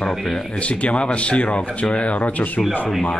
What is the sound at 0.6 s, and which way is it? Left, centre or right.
Speech, left.